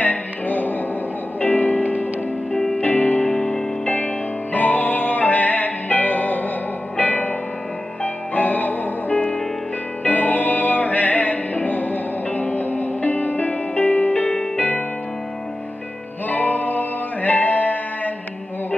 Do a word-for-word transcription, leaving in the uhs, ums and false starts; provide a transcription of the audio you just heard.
And more, more and more, more, more and more, more and more.